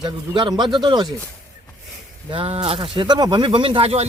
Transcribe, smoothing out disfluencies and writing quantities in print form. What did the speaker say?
જુગાર રમવા જ જતો રહ્યો છે. લ્યા, આખા ખેતરમાં ભમી ભમીને થાચો.